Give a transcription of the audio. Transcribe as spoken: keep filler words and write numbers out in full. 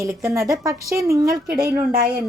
നിൽക്കുന്നത്. പക്ഷേ നിങ്ങൾക്കിടയിലുണ്ടായ